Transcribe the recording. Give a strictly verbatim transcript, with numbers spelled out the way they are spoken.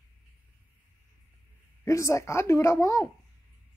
You're just like, I do what I want.